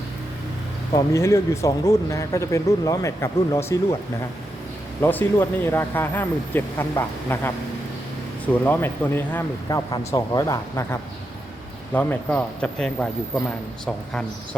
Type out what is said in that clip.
ก็มีให้เลือกอยู่ 2 รุ่นนะฮะก็จะเป็นรุ่นล้อแม็กกับรุ่นล้อซี่ลวดนะฮะ ล้อซี่ลวดนี่ราคา 57,000 บาทนะครับ ส่วนล้อแม็กตัวนี้ 59,200 บาทนะครับ ล้อแม็กก็จะแพงกว่าอยู่ประมาณ 2,000